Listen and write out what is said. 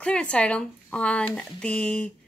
clearance item on the